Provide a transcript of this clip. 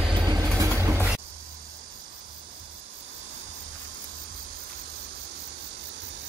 (no speech)